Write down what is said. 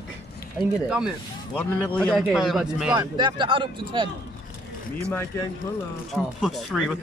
I didn't get it. Damn it. 1 million pounds, Okay, we got this. Right, they have to add up to 10. Me and my gang pull up. 2 plus 3.